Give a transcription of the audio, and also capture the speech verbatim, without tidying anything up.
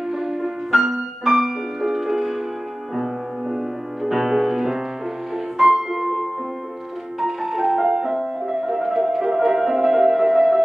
(no speech)